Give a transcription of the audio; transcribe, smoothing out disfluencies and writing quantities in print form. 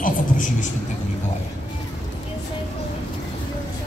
O co prosimy świętego Mikołaja?